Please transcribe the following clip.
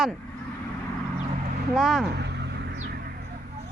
าน ล่าง